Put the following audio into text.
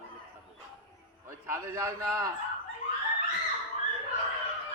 ওই ছাদে যাস না।